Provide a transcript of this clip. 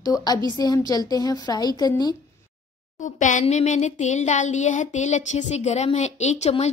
तो अब इसे हम चलते हैं फ्राई करने। तो पैन में मैंने तेल डाल दिया है, तेल अच्छे से गर्म है। 1 चम्मच।